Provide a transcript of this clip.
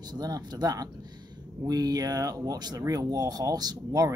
So then after that, we watched the real warhorse,